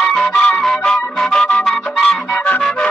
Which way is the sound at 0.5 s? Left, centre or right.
Centre.